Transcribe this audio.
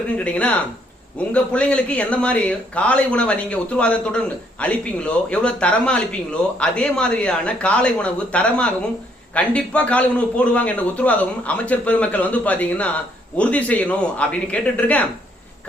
இருக்குன்னு கேட்டீங்கன்னா, உங்க பிள்ளைங்களுக்கு எந்த மாதிரி காலை உணவை நீங்க உத்தரவாதத்துடன் அளிப்பீங்களோ, எவ்வளவு தரமா அளிப்பீங்களோ, அதே மாதிரியான காலை உணவு தரமாகவும் கண்டிப்பா காலை உணவு போடுவாங்க என்ற உத்தரவாதமும் அமைச்சர் பெருமக்கள் வந்து பாத்தீங்கன்னா உறுதி செய்யணும் அப்படின்னு கேட்டுட்டு இருக்கேன்.